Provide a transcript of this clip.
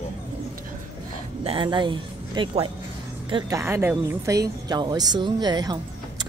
Đây cái quầy tất cả đều miễn phí. Trời ơi sướng ghê không.